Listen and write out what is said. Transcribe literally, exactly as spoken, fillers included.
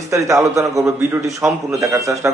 বিস্তারিত আলোচনা করবো, ভিডিওটি সম্পূর্ণ দেখার চেষ্টা।